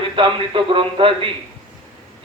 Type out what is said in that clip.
Charitamrita গ্রন্থাদি।